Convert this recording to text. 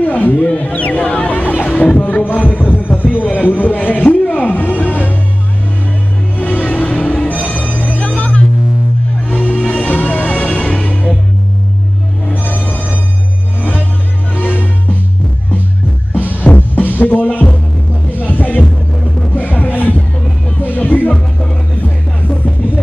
Yeah. Es algo más representativo de la cultura. Yeah. Llegó la hora de invadir las calles como los profetas, realizando grandes sueños y logrando grandes metas. Porque